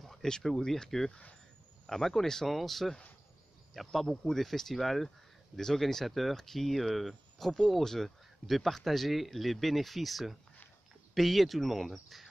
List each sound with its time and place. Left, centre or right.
0.0 s speech: centre